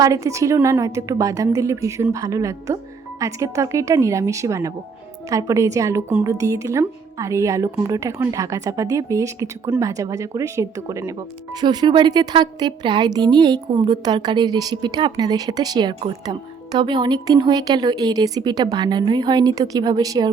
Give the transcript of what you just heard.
বাড়িতে ছিল না, নয়তো একটু বাদাম দিলে ভীষণ ভালো লাগতো। আজকের তরকারিটা নিরামিষই বানাবো। তারপরে এই যে আলু কুমড়ো দিয়ে দিলাম, আর এই আলু কুমড়োটা এখন ঢাকা চাপা দিয়ে বেশ কিছুক্ষণ ভাজা ভাজা করে সেদ্ধ করে নেব। শ্বশুরবাড়িতে থাকতে প্রায় দিনই এই কুমড়োর তরকারির রেসিপিটা আপনাদের সাথে শেয়ার করতাম, তবে অনেক দিন হয়ে গেল এই রেসিপিটা বানানোই হয়নি, তো কিভাবে শেয়ার